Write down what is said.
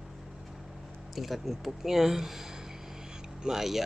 Tingkat empuknya Maya.